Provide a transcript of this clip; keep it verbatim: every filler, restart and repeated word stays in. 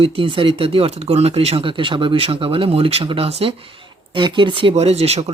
তিন, চার ইত্যাদি, অর্থাৎ গণনাকারী সংখ্যাকে স্বাভাবিক সংখ্যা বলে। মৌলিক সংখ্যাটা হচ্ছে একের চেয়ে বড় যে সকল।